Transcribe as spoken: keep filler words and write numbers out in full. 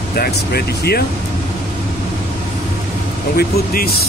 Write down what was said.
Tags ready here. And we put this.